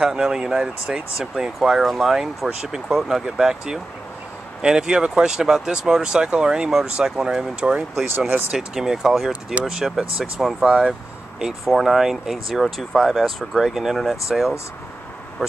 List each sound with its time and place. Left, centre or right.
0.0 s speech: centre
9.3 s speech: right
9.7 s speech: centre